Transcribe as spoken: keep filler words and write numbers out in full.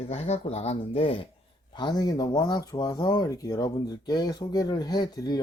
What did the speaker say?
제가 해갖고 나갔는데 반응이 너무 워낙 좋아서 이렇게 여러분들께 소개를 해 드리려고.